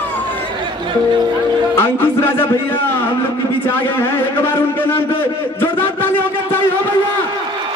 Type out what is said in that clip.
अंकुश राजा भैया हम लोग के बीच आ गए हैं, एक बार उनके नाम पे जोरदार ताली होकर चाहिए हो भैया।